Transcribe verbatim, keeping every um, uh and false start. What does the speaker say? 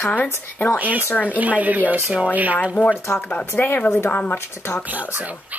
Comments, and I'll answer them in my videos. You know, you know, I have more to talk about. Today, I really don't have much to talk about, so.